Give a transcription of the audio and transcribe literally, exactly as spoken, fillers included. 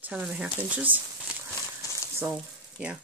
ten and a half inches. So, yeah.